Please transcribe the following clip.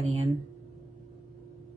Yɛn.